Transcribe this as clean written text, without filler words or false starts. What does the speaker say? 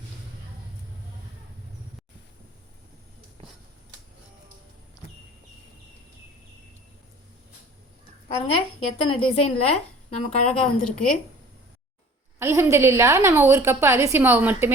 பாருங்கள், எத்தனை டிசைனில் நமக்கு அழகாக வந்திருக்கு. அல்ஹம்துலில்லாஹ், நம்ம ஒரு கப்பு அரிசி மாவு மட்டுமே.